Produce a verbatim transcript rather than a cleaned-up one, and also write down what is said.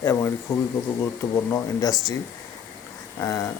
এবং এটি খুবই খুবই গুরুত্বপূর্ণ ইন্ডাস্ট্রি।